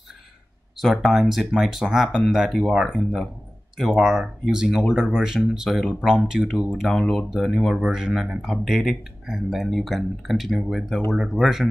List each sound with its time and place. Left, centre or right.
0.7 s speech: centre
6.9 s speech: centre
7.2 s speech: centre